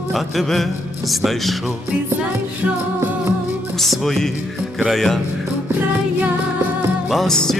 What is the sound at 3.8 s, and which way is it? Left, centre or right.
Music, centre.